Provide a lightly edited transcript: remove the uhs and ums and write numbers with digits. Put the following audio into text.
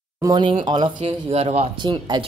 Good morning all of you. You are watching.